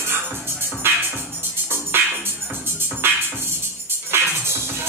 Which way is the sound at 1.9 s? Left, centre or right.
Right.